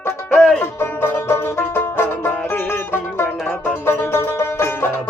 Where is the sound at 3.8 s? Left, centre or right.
Left.